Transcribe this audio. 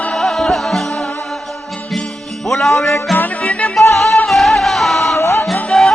બોલાવે કાનજીને બાવરા.